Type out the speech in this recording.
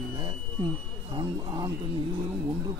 ஆண் பெண் இருவரும் ஒன்று.